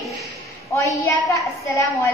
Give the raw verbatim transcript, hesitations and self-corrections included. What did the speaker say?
ওয়া ইয়াকা। আসসালামু।